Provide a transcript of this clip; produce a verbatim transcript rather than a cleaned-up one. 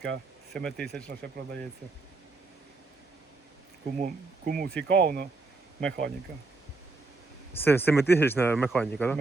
Семитисячна ще продається. Кому, кому цікаво, ну, механіка. Се- Семитисячна механіка, так?